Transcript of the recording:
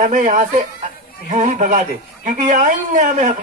हमें यहाँ से यूं ही भगा दे, क्योंकि ये आइन ने हमें हक।